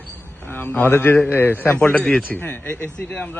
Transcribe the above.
আমাদের যে স্যাম্পলটা দিয়েছি। হ্যাঁ, এসিডে আমরা।